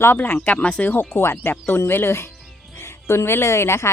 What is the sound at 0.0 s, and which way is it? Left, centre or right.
Speech, left.